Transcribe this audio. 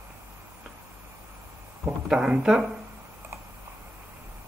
80.